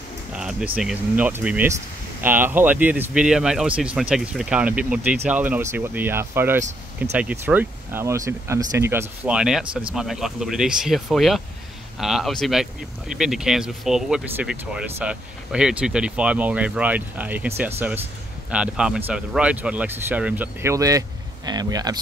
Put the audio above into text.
This thing is not to be missed. Whole idea of this video, mate, obviously just want to take you through the car in a bit more detail than obviously what the photos can take you through. Obviously understand you guys are flying out, so this might make life a little bit easier for you. Obviously, mate, you've been to Cairns before, but we're Pacific Toyota, so we're here at 235 Mulgrave Road. You can see our service departments over the road, Toyota Lexus showrooms up the hill there, and we are absolutely